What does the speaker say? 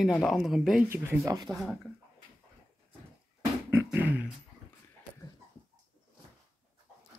Naar de andere een beetje begint af te haken.